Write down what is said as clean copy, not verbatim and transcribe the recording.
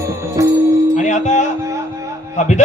आणि आता हा.